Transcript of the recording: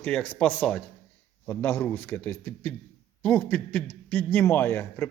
Як спасати від нагрузки. Тобто плуг піднімає.